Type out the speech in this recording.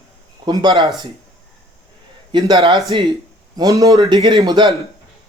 கும்பராசி. இந்த ராசி 300 டிகிரி முதல்